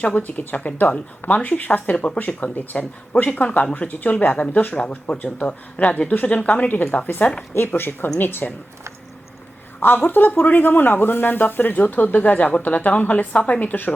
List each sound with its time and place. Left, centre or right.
0.0 s speech: left
6.7 s speech: left
7.2 s speech: left
7.7 s speech: left
9.8 s speech: left